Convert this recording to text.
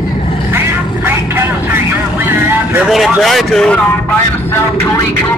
Sam Fankhauser, your leader. They're gonna try to. All by himself, Cody.